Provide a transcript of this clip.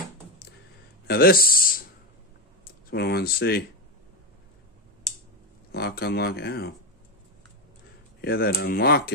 Now this is what I want to see. Lock, unlock, ow. Yeah, that unlock.